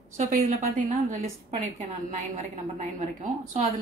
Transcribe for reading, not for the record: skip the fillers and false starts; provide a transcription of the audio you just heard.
So இப்போ இதில் பார்த்தீங்கன்னா அதில் லிஸ்ட் பண்ணியிருக்கேன் நான் 9 வரைக்கும், நம்பர் 9 வரைக்கும். ஸோ அதில்.